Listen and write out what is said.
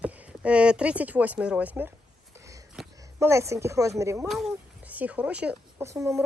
38 розмір. Малесеньких розмірів мало, всі хороші в основному.